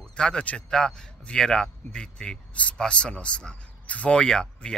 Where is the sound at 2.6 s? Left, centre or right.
Left.